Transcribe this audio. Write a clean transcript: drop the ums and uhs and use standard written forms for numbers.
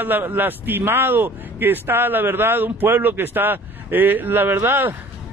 Lastimado que está, la verdad, un pueblo que está, la verdad,